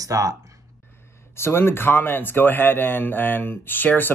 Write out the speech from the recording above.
Stop. So in the comments, go ahead and share some